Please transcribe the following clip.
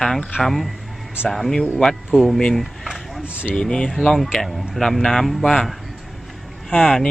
ช้างค้ำ3นิ้ววัดภูมินทร์4นี้ล่องแก่งลำน้ำว่า5